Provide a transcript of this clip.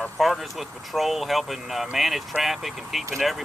Our partners with patrol helping manage traffic and keeping everybody.